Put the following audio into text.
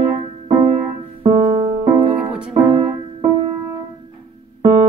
여기 보지 마.